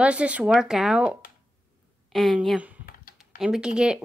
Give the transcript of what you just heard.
Let's just work out, and yeah, and we could get